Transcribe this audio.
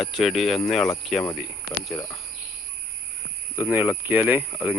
ചെടി ഒന്ന് ഇളക്കിയാൽ മതി. കാണിച്ചു തരാം. ഇതൊന്ന് ഇളക്കിയാൽ അത്.